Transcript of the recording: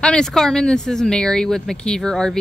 Hi, Miss Carmen. This is Mary with McKeever RV